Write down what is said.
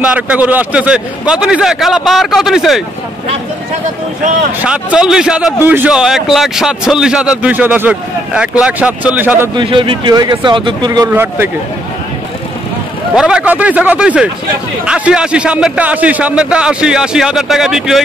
আরেকটা গরু আসতেছে। কত নিছে কালা পাহাড়? কত নিছে? 47,200, 1,47,200। দর্শক, 1,47,200 বিক্রি হয়ে গেছে হযরতপুর গরুর হাট থেকে। বড় ভাই কত নিছে? কত নিছে? 80, 80, সামনেরটা 80, সামনেরটা 80, 80,000 টাকা বিক্রি হয়ে।